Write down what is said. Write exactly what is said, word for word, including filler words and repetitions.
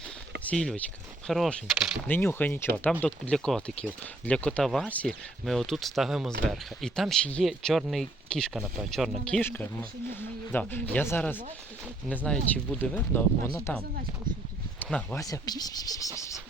Сільвочка, хорошенька, не нюхай нічого, там до- для котиків. Для кота Васі ми отут ставимо зверху. І там ще є чорний кішка, напевно, чорна кішка. М- Да. Я зараз не знаю, чи буде видно, вона там. На, Вася. Пс-пс-пс-пс-пс.